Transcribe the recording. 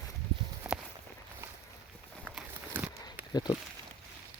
Я тут.